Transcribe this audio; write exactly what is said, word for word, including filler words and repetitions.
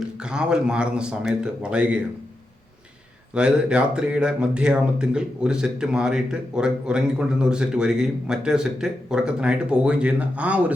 കാവൽ മാറുന്ന സമയത്ത് വളയുകയാണ്. അതായത് രാത്രിയുടെ മധ്യയാമത്തിങ്കൽ ഒരു സെറ്റ് മാറിയിട്ട് ഉറ ഉറങ്ങിക്കൊണ്ടിരുന്ന ഒരു സെറ്റ് വരികയും മറ്റേ സെറ്റ് ഉറക്കത്തിനായിട്ട് പോവുകയും ചെയ്യുന്ന ആ ഒരു.